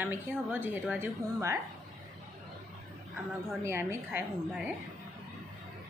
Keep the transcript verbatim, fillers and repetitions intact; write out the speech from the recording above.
নিৰামিষেই হ'ব, যিহেতু আজি সোমবাৰ। আমাৰ ঘৰত নিৰামিষ খায় সোমবাৰে।